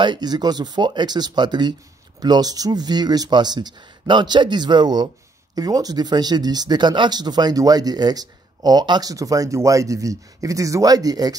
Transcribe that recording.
Y is equal to 4x raised power 3 plus 2v raised power 6. Now check this very well. If you want to differentiate this, they can ask you to find the y dx or ask you to find the y dv. If it is the y dx,